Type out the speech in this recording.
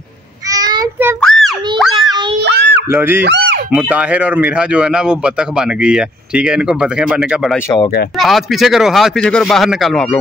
लो जी, मुताहिर और मिर्हा जो है ना वो बतख बन गई है, ठीक है। इनको बतखें बनने का बड़ा शौक है। हाथ पीछे करो, हाथ पीछे करो, बाहर निकालूं आप लोग।